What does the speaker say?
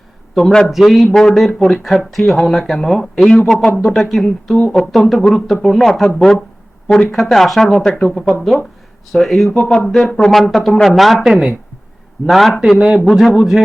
তোমরা যেই বোর্ডের পরীক্ষার্থী হও না কেন, এই উপপাদ্যটা কিন্তু অত্যন্ত গুরুত্বপূর্ণ, অর্থাৎ বোর্ড পরীক্ষাতে আসার মতো একটা উপপাদ্য। সো এই উপপাদ্যের প্রমাণটা তোমরা না টেনে বুঝে বুঝে।